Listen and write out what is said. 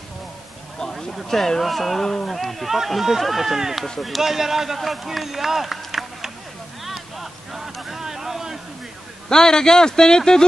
Cioè, non so, non pensavo fosse. Raga, tranquilli, eh! Dai ragazzi, tenete duro!